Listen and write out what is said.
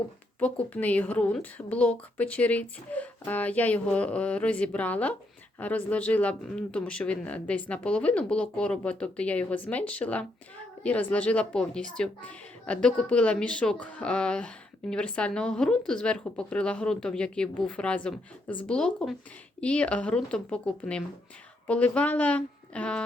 Покупний ґрунт, блок печериць. Я його розібрала, розложила, ну, тому що він десь наполовину було короба, тобто я його зменшила і розложила повністю. Докупила мішок універсального ґрунту, зверху покрила ґрунтом, який був разом з блоком, і ґрунтом покупним. Поливала.